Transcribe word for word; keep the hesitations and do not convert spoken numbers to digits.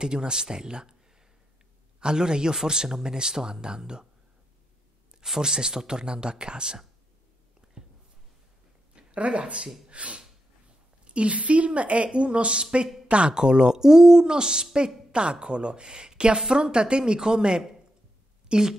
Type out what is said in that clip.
Di una stella. Allora io forse non me ne sto andando. Forse sto tornando a casa. Ragazzi, il film è uno spettacolo, uno spettacolo che affronta temi come il